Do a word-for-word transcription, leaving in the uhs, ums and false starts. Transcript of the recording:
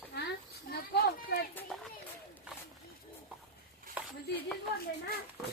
हा, नको. मग दीदीच बोलले ना.